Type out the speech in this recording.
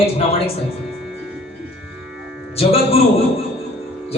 प्रामाणिक सांगतो. जगद्गुरु.